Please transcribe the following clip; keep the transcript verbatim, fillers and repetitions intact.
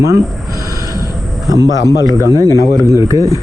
அம்பா அம்பாள் இருக்காங்க. இங்கே நவகிரகம் இருக்குது.